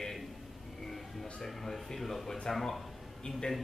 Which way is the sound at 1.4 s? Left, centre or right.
Centre.